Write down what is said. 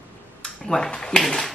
Voilà, il est là.